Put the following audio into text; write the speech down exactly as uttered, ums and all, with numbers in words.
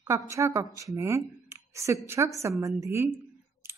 कक्षा कक्ष में शिक्षक संबंधी।